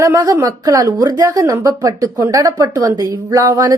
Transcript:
காலமாக மக்களால் உறுதியாக நம்பப்பட்டு கொண்டாடப்பட்டு வந்த இவ்விழாவானது.